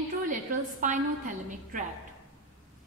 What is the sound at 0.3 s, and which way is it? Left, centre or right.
A woman's voice, right.